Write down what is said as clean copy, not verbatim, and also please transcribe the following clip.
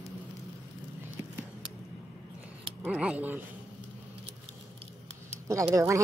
Alrighty, man. I think I can do it one